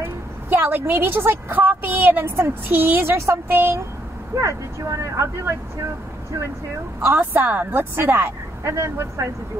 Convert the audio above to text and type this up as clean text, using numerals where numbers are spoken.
Yeah, like maybe just like coffee and then some teas or something. Yeah, did you want to? I'll do like two, two and two. Awesome. Let's do that. And then what size did you